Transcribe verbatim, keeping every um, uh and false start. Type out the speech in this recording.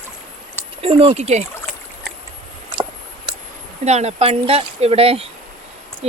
ഇത് നോക്കിക്കേ, ഇതാണ് പണ്ട് ഇവിടെ.